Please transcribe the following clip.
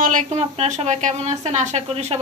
আলাইকুম, আপনারা সবাই কেমন আছেন? আশা করি সবাই।